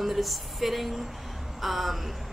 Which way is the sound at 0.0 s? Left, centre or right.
Centre.